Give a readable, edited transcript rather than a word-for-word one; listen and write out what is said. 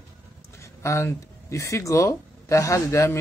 And the figure that has the diameter.